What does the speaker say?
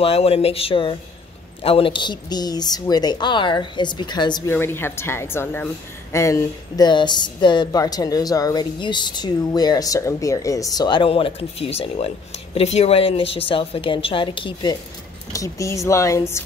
Why I want to make sure I want to keep these where they are is because we already have tags on them, and the bartenders are already used to where a certain beer is, so I don't want to confuse anyone. But if you're running this yourself, again, try to keep these lines.